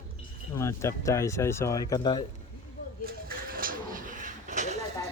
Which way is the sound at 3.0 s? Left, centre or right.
Right.